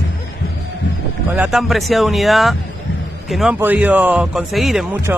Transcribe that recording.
Con la tan preciada unidad que no han podido conseguir en muchos.